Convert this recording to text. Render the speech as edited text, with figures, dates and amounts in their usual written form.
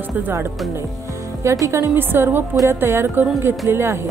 जाड पण नाही. या ठिकाणी मी सर्व पुऱ्या तयार करून घेतलेल्या आहेत.